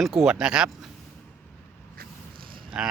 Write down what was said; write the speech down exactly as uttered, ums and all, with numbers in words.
กวดนะครับ